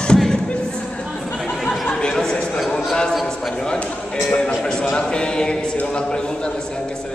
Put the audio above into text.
Hubieron seis preguntas en español. Las personas que hicieron las preguntas desean que se